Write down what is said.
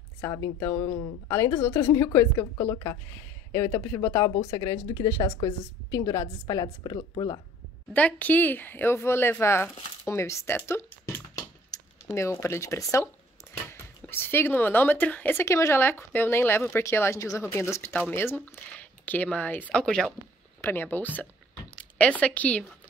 Sabe? Então, além das outras mil coisas que eu vou colocar. Eu então prefiro botar uma bolsa grande do que deixar as coisas penduradas, espalhadas por lá. Daqui eu vou levar o meu esteto, meu aparelho de pressão, meu esfigmomanômetro. Esse aqui é meu jaleco, eu nem levo porque lá a gente usa a roupinha do hospital mesmo. Que mais? Álcool gel pra minha bolsa. Essa aqui.